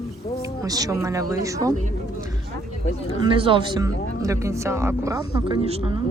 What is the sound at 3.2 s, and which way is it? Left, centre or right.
Speech, centre.